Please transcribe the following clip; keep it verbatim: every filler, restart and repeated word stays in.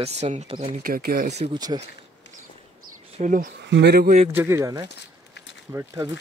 लहसुन पता नहीं क्या क्या ऐसे कुछ है। चलो मेरे को एक जगह जाना है, बट अभी।